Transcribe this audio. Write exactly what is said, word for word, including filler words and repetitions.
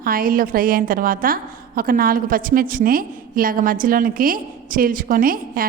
ఆయిల్లో ఫ్రై అయిన తర్వాత ఒక నాలుగు పచ్చిమిర్చిని ఇలాగ మధ్యలోనికి చీల్చుకొని.